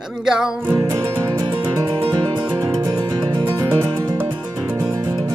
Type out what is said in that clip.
And gone.